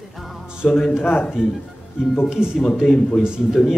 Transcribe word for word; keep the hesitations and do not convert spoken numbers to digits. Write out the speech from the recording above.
Sono entrati in pochissimo tempo in sintonia.